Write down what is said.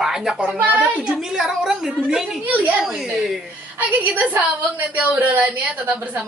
Banyak orang, ada 7 miliar orang di dunia ini. 7 miliar. Oke, kita sambung nanti obrolannya, tetap bersama.